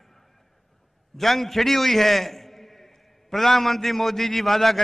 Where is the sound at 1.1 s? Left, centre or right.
Centre.